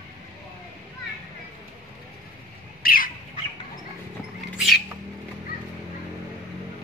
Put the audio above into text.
(no speech)